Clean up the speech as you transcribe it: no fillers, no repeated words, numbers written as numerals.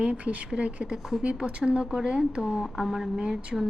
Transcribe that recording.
Fish fry খেতে খুবই পছন্দ করে, তো আমার মেয়ের জন্য।